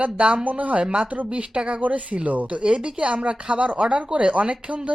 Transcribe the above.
দাম মনে হয় মাত্র 20 টাকা করে ছিল। তো এইদিকে আমরা খাবার অর্ডার করে অনেকক্ষণ ধরে।